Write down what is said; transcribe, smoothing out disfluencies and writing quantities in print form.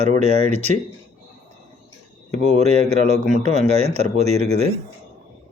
அறுவடை ஆகிடுச்சு. இப்போது 1 ஏக்கர் அளவுக்கு மட்டும் வெங்காயம் தற்போது இருக்குது.